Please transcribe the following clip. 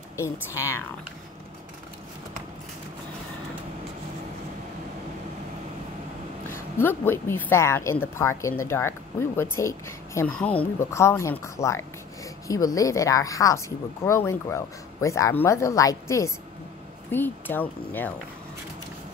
In town. Look what we found in the park in the dark. We will take him home. We will call him Clark. He will live at our house. He will grow and grow. With our mother like this, we don't know.